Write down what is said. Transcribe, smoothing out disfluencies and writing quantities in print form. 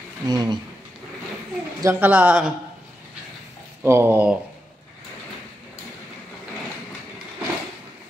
Diyan ka lang. Oh.